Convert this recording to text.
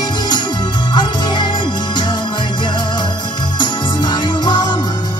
Армения моя. Знаю, мама.